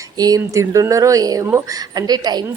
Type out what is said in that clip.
ఏం తింటున్నారో ఏమో, అంటే టైం.